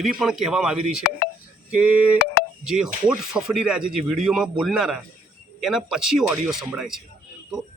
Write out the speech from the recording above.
એવી પણ કહેવામાં આવી રહી છે કે જે હોઠ ફફડી રહ્યા છે, જે વિડીયોમાં બોલનારા, એના પછી ઓડિયો સંભળાય છે. તો.